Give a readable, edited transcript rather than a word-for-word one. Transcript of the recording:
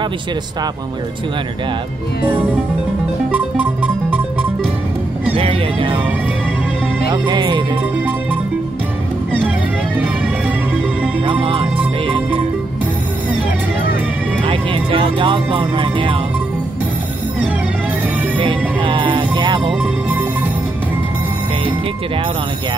Probably should have stopped when we were 200 up. Yeah. There you go. Okay. Come on, stay in there. I can't tell. Dog bone right now. Okay, gavel. Okay, kicked it out on a gavel.